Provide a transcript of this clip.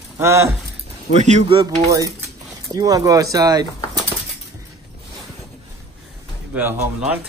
Huh? Well, you good boy. You want to go outside? You been home a long